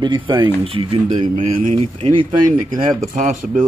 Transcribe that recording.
Bitty things you can do, man. Anything that could have the possibility.